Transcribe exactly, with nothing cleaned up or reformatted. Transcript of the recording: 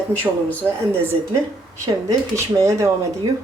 Etmiş oluruz ve en lezzetli. Şimdi pişmeye devam ediyor.